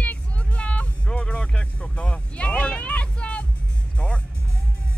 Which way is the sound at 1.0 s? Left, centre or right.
Centre.